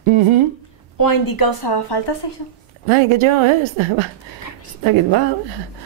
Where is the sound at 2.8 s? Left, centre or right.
Right.